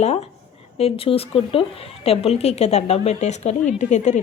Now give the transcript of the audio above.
అలా నేను చూసుకుంటూ టెంపుల్కి ఇంకా దండం పెట్టేసుకొని ఇంటికైతే.